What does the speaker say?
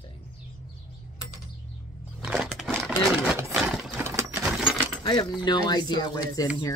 Anyways, I have no idea what's in here.